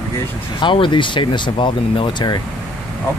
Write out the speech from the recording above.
How were these Satanists involved in the military?